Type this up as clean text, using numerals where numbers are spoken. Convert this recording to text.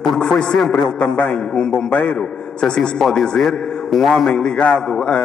Porque foi sempre ele também um bombeiro, se assim se pode dizer, um homem ligado.